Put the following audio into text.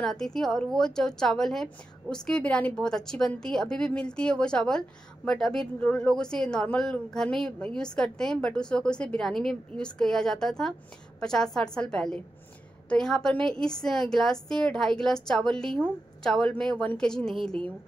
बनाती थी। और वो जो चावल है उसकी भी बिरयानी बहुत अच्छी बनती है, अभी भी मिलती है वो चावल, बट अभी लोग उसे नॉर्मल घर में ही यूज़ करते हैं, बट उस वक्त उसे बिरयानी में यूज़ किया जाता था 50-60 साल पहले। तो यहाँ पर मैं इस गिलास से 2.5 गिलास चावल ली हूँ। चावल मैं 1 kg नहीं ली हूँ।